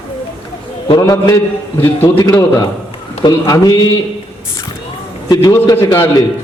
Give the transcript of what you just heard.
कोरोनातले म्हणजे तो तिकडे होता, पण आम्ही ते दिवस कसे काढले.